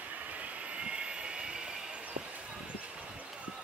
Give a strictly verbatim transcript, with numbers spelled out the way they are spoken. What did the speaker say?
(no speech)